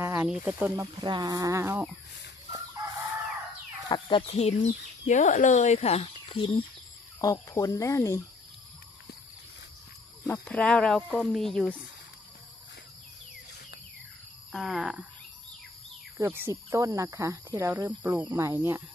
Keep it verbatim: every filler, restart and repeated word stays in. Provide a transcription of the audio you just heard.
นี่ก็ต้นมะพร้าว ผักกระถินเยอะเลยค่ะ ถินออกผลแล้วนี่ มะพร้าวเราก็มีอยู่ อ่า เกือบสิบต้นนะคะ ที่เราเริ่มปลูกใหม่เนี่ย